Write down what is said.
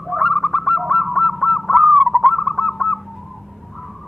(no speech)